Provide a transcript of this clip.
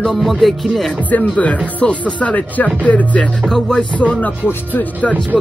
論もできねえ。全部操作されちゃってるぜ。かわいそうな子羊たちを。